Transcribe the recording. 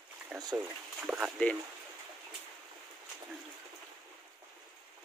Kaso, baha din.